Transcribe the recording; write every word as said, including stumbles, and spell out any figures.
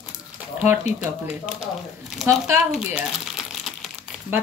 Thirty तक ले। सब का हो गया।